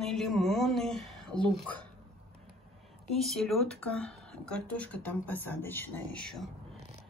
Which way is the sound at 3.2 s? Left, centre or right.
Centre.